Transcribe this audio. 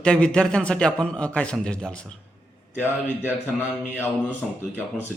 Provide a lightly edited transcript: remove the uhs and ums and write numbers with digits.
त्या विद्यार्थ्यांसाठी आपण काय संदेश द्याल सर? त्या विद्यार्थ्यांना मी आवर्जून सांगतो की आपण.